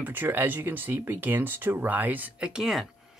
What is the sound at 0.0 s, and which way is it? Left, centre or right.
Speech, right.